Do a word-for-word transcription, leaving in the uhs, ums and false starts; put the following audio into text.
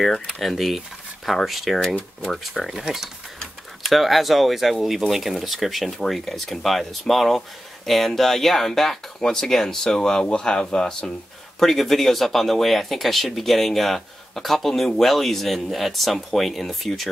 Here, and the power steering works very nice. So as always, I will leave a link in the description to where you guys can buy this model. And uh, yeah, I'm back once again, so uh, we'll have uh, some pretty good videos up on the way. I think I should be getting uh, a couple new wellies in at some point in the future.